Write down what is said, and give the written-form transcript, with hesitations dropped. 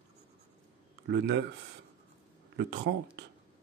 Le 9, le 30.